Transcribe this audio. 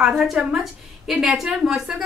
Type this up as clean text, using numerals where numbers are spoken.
आधा चम्मच। ये नेचुरल मॉइस्चर का।